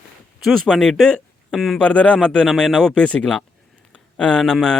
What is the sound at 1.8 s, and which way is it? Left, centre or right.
Speech, left.